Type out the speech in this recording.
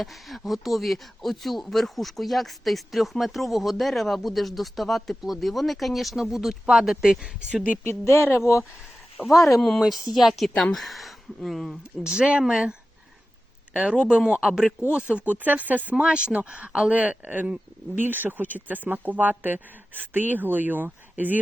Готові оцю верхушку, як ти з трьохметрового дерева будеш доставати плоди. Вони, звісно, будуть падати сюди під дерево. Варимо ми всякі там джеми, робимо абрикосовку. Це все смачно, але більше хочеться смакувати стиглою, зі.